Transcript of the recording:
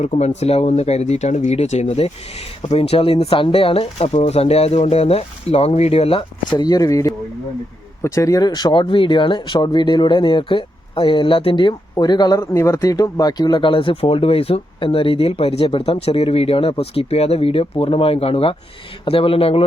മനസ്സിലാവുമെന്ന് കരുതിയിട്ടാണ് വീഡിയോ ചെയ്യുന്നത്. അപ്പോൾ ഇൻഷാല്ല ഇന്ന് സൺഡേ ആണ്. അപ്പോൾ സൺഡേ ആയതുകൊണ്ട് തന്നെ ലോങ് വീഡിയോ അല്ല, ചെറിയൊരു വീഡിയോ, അപ്പോൾ ചെറിയൊരു ഷോർട്ട് വീഡിയോ ആണ്. ഷോർട്ട് വീഡിയോയിലൂടെ നിങ്ങൾക്ക് എല്ലാത്തിന്റെയും ഒരു കളർ നിവർത്തിയിട്ടും ബാക്കിയുള്ള കളേഴ്സ് ഫോൾഡ് വൈസും എന്ന രീതിയിൽ പരിചയപ്പെടുത്താം. ചെറിയൊരു വീഡിയോ ആണ്. അപ്പോൾ സ്കിപ്പ് ചെയ്യാതെ വീഡിയോ പൂർണ്ണമായും കാണുക. അതേപോലെ ഞങ്ങൾ.